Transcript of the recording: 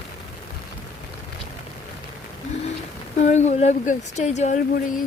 আমার গোলাপ গাছটায় জল ভরে গেছে।